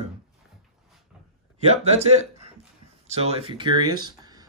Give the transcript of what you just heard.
Yep, that's it. So if you're curious,